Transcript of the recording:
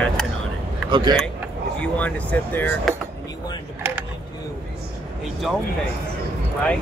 Attachment on it. Okay. If you wanted to sit there and you wanted to put it into a dome base, right?